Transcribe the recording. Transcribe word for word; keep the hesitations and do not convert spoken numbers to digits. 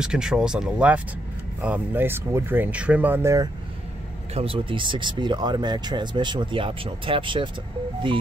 Controls on the left, um, nice wood grain trim on there. Comes with the six-speed automatic transmission with the optional tap shift. The